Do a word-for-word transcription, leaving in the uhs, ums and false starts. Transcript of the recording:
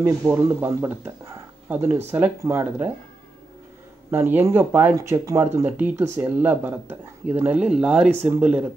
ಬೋರ್ಂದು ಬಂದ್ಬಿಡುತ್ತೆ. ಅದನ್ನು ಸೆಲೆಕ್ಟ್ ಮಾಡಿದ್ರೆ ನಾನು ಹೆಂಗೆ ಪಾಯಿಂಟ್ ಚೆಕ್ ಮಾಡ್ತೀನಿ ಡೀಟೇಲ್ಸ್ ಎಲ್ಲ ಬರುತ್ತೆ. ಇದರಲ್ಲಿ ಲಾರಿ ಸಿಂಬಲ್ ಇರುತ್ತೆ.